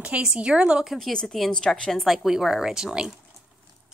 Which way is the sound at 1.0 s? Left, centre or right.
Centre.